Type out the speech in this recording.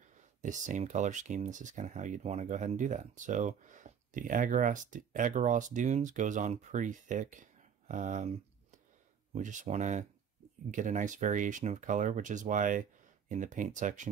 this same color scheme, this is kind of how you'd want to go ahead and do that. So the Aggaros Dunes goes on pretty thick. We just want to get a nice variation of color, which is why in the paint section